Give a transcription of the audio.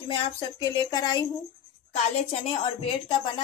मैं आप सबके लेकर आई हूँ काले चने और ब्रेड का बना।